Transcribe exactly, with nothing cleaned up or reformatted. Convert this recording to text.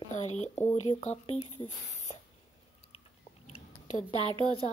और ये ओरियो का पीसेस। तो that was.